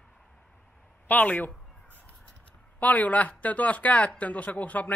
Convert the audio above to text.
Palju. Palju lähtee tuossa käyttöön tuossa, kun saa.